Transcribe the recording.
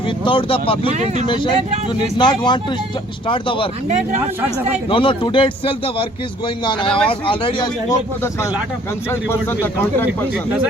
Without the public intimation, you need not want to start the work. No, today itself the work is going on. Already I spoke to the concerned person, the contract person.